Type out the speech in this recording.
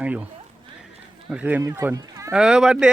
อยู่ เมื่อคืนมีคน เออ หวัดดี